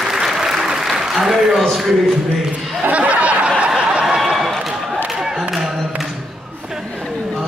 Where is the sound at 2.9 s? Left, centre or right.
Right.